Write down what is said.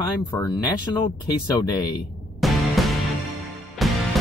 Time for National Queso Day.